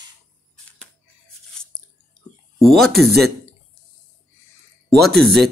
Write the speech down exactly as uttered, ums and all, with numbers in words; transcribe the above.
What is it؟ What is it؟